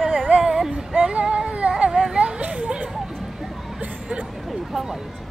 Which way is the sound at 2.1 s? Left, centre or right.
Right.